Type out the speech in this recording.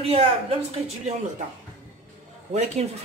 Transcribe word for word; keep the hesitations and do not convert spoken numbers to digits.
لي بلا ما تبقاي تجيب لهم الغدا، ولكن.